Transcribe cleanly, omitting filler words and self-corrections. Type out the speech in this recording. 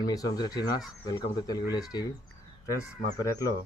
Me Somasri Srinivas, welcome to Telugu village TV. Friends, మా పెరట్లో